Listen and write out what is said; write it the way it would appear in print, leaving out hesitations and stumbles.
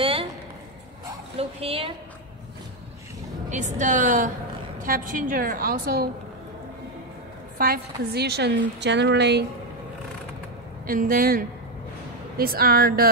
Then look here, is the tap changer also 5 position generally, and then these are the